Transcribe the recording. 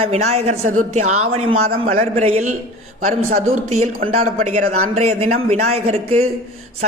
விநாயகர் சதுர்த்தி ஆவணி மாதம் வளர்பிறையில் வரும் சதுர்த்தியில் கொண்டாடப்படுகிறது. அன்றைய தினம் விநாயகருக்கு